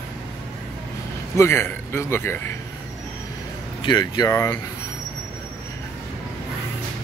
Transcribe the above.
Look at it. Just look at it. Good God.